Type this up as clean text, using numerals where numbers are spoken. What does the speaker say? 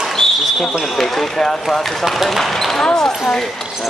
This came from your bakery class or something? Oh,